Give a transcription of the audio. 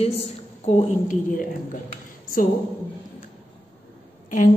Is co-interior angle. So